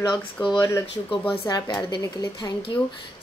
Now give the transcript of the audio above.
Vlogs को और लक्षु को बहुत सारा प्यार देने के लिए thank you.